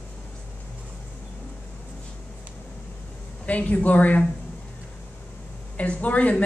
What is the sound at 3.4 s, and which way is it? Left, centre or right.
Speech, left.